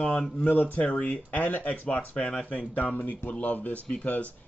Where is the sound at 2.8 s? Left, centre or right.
Left.